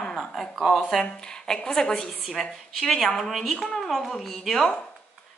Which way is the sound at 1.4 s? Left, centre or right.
Centre.